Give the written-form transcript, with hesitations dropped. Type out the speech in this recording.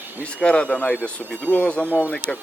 Міська рада знайде собі другого замовника.